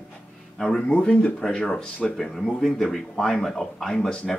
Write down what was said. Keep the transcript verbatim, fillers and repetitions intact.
Now, removing the pressure of slipping, removing the requirement of I must never